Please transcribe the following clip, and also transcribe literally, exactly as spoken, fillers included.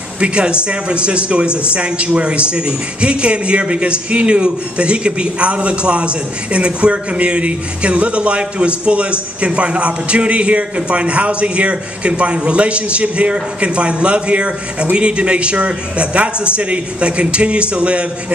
Because San Francisco is a sanctuary city. He came here because he knew that he could be out of the closet in the queer community, can live a life to his fullest, can find opportunity here, can find housing here, can find relationship here, can find love here, and we need to make sure that that's a city that continues to live.